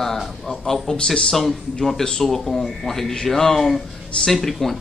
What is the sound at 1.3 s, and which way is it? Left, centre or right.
A man's voice, centre.